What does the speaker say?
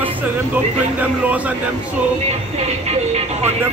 Tell them don't bring them laws and them so on them.